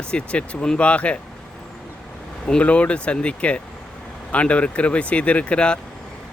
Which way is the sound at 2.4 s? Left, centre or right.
Centre.